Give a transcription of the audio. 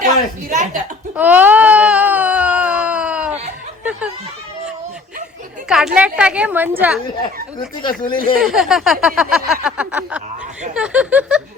ಓ, ಕಡ್ಲೆ ಹಿಟ್ಟಾಗೆ ಮಂಜ. ಕೃತಿಕ ಸುಲಿಲೆ.